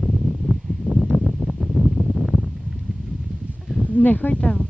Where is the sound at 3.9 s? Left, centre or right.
Left.